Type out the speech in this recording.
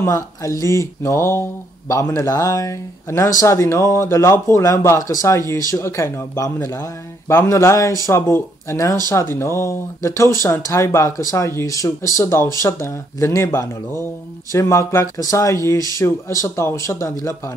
မၩအလံၩနီၪ ဘၪမနီၪလဲၪ. အနၩ့စၪသ့ၪနီၪ လလီၩဖိၪလၩ့ဘၪကစၭယ့ၡူးအခဲၫ့နီၪ ဘၪမနီၪလဲၪ. ဘၪမနီၪလဲၪ စွၩဘိၩ အနၩ့စၪသ့ၪနီၪ လထိၬဆၧၩ့ထဲၩ့ဘၪကစၭယ့ၡူးအဆၧသီၪဆၧသၪ့လန့ဘၪနီၪလီၫ. စ့မၩကျၩကစၭယ့ၡူးအဆၧသီၪဆၧသၪ့သ့ၪလဖၪ